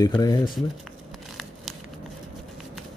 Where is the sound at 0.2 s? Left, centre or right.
Centre.